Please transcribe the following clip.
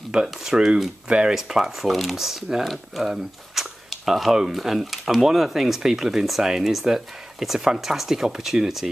But through various platforms at home. And one of the things people have been saying is that it's a fantastic opportunity.